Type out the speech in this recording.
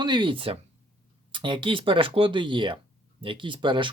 Ну, дивіться, якісь перешкоди є. Якісь перешкоди.